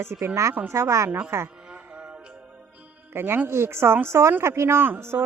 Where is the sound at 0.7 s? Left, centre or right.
Right.